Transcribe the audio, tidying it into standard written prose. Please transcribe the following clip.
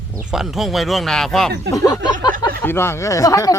โอ้ ฟันธงไว้ล่วงหน้าพร้อม พี่น้องเอ้ย บ่ทันได้